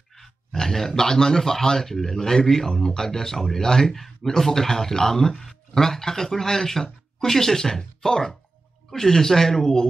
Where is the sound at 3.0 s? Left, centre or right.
Centre.